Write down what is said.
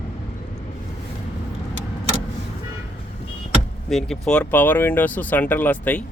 దీనికి 4 power Windows సెంటర్లు వస్తాయి.